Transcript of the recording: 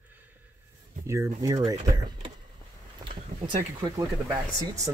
your mirror right there. We'll take a quick look at the back seats and